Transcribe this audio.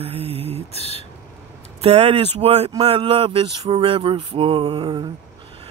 That is what my love is forever for.